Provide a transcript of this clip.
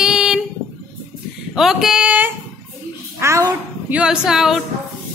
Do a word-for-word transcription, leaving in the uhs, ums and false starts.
In. Okay. Out. You also out.